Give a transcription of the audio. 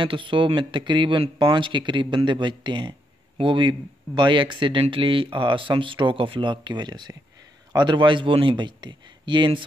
तो 100 में तकरीबन 5 के करीब बंदे बचते हैं, वो भी by accidentally some stroke of luck की वजह से, अदरवाइज़ वो नहीं बचते। ये।